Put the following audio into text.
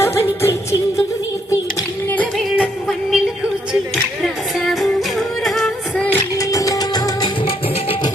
వనికి చిందులు నేర్పి వెన్నెల వేళకు వన్నెలు కూర్చి రాసావు రాసలీలా.